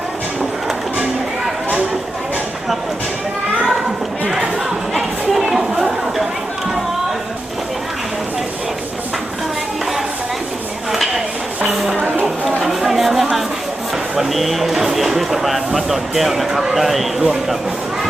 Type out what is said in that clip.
แล้วนะคะ วันนี้โรงเรียนเทศบาลวัดดอนแก้วนะครับ ได้ร่วมกับ